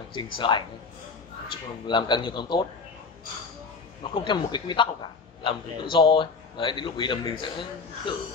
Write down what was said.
Chỉnh sửa ảnh ấy. Làm càng nhiều càng tốt, nó không theo một cái quy tắc nào cả, làm tự do thôi. Đấy, đến lúc ý là mình sẽ tự.